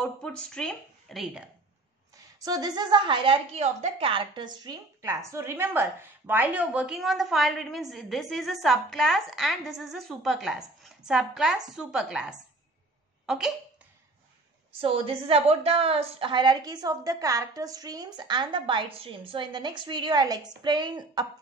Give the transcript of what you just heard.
Output stream reader. So this is the hierarchy of the character stream class. So remember, while you're working on the file, it means this is a subclass and this is a superclass. Subclass, superclass. Okay. So this is about the hierarchies of the character streams and the byte streams. So in the next video, I'll explain